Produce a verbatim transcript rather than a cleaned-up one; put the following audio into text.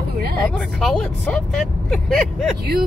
Who next? I'm gonna call it something. You.